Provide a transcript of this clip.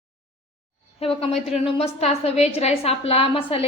हे बघा मैत्रिणी, मस्त असं व्हेज राईस आपला मसाले.